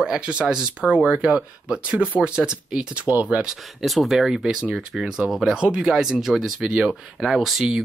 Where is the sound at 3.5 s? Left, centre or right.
Centre.